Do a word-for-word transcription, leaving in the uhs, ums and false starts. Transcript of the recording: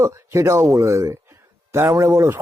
সেটাও বলে দেবে। তার মানে বলো।